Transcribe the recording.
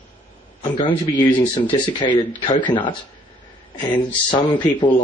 I'm going to be using some desiccated coconut, and some people